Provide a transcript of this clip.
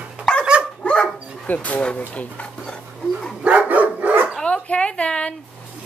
Good boy, Ricky. Okay, then.